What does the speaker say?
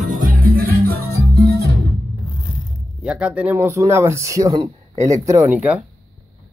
Y acá tenemos una versión electrónica.